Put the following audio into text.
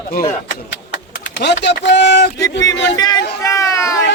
प्राध्यापक टीपी मुंडेंचा.